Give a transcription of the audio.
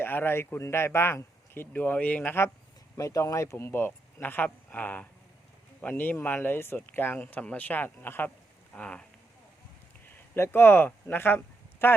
อะไรคุณได้บ้าง คิดดูเอาเองนะครับ ไม่ต้องให้ผมบอกนะครับ วันนี้มาไลฟ์สดกลางธรรมชาตินะครับ แล้วก็นะครับถ้า